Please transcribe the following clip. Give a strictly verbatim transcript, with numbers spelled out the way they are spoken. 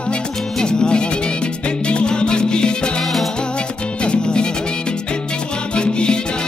En tu jamaquita, en tu jamaquita.